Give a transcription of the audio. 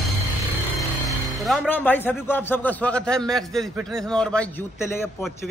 तो राम राम भाई सभी को, आप सबका स्वागत है मैक्स देसी फिटनेस में। और भाई जूते लेके पहुंच चुके।